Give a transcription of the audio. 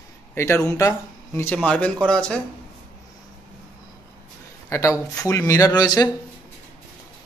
এইটা রুমটা, নিচে মার্বেল করা আছে, একটা ফুল মিরর রয়েছে।